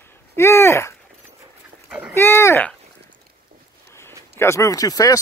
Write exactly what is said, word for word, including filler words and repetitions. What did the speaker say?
Yeah. Yeah. You guys moving too fast?